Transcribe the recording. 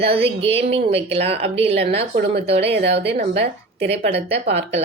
ஏதாவது கேமிங் வைக்கலாம். அப்படி இல்லைன்னா குடும்பத்தோடு ஏதாவது நம்ம திரைப்படத்தை பார்க்கலாம்.